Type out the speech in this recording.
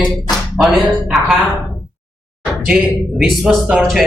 અને આખા જે વિશ્વ સ્તર છે.